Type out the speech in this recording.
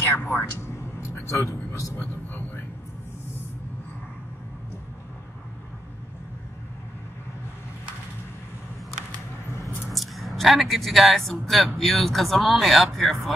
Airport. I told you we must have went the wrong way. Trying to get you guys some good views because I'm only up here for